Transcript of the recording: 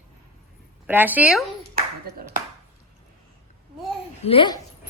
પ્રાશિવ, લે.